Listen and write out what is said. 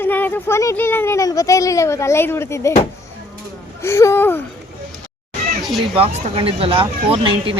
ನನ್ನ ಹತ್ರ ಫೋನ್ ಇರಲಿಲ್ಲ ಅಂದರೆ ನಾನು ಗೊತ್ತಾ ಇರಲಿಲ್ಲ ಗೊತ್ತಾ, ಅಲ್ಲೇ ಇದ್ಬಿಡ್ತಿದ್ದೆ. Actually box ತಗೊಂಡಿದ್ವಲ್ಲ, 499.